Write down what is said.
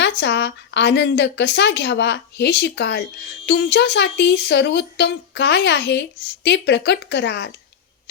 आनंद कसा घ्यावा हे शिकाल. तुमच्यासाठी सर्वोत्तम काय आहे ते प्रकट कराल.